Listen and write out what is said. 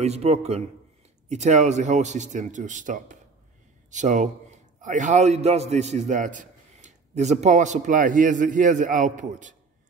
Is broken, it tells the whole system to stop. So how it does this is that there's a power supply. Here's the output.